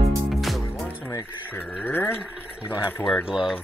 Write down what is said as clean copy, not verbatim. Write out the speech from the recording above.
So we want to make sure you don't have to wear a glove.